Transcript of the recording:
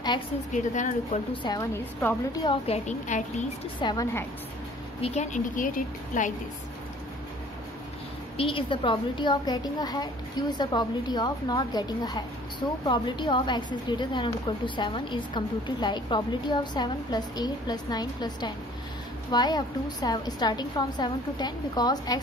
X is greater than or equal to 7 is probability of getting at least 7 heads. We can indicate it like this. P is the probability of getting a head, Q is the probability of not getting a head. So probability of x is greater than or equal to 7 is computed like probability of 7 plus 8 plus 9 plus 10. Why up to 7, starting from 7 to 10? Because x